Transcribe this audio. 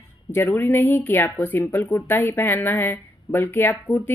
ज़रूरी नहीं कि आपको सिंपल कुर्ता ही पहनना है, बल्कि आप कुर्ती।